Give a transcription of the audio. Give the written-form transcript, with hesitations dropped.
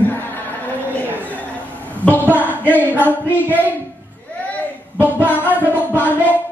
Bakba, game, round 3 game. Bakbakan sa bakbalok.